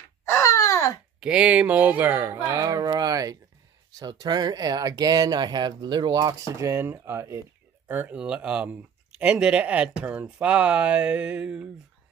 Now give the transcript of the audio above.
Ah! Game over. All right. So turn again. I have little oxygen. It ended at turn 5.